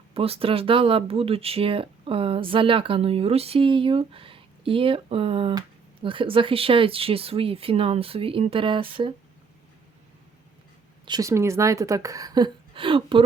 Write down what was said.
Постраждала, будучи заляканою Росією і захищаючи свої фінансові інтереси. Щось мені, знаєте, так.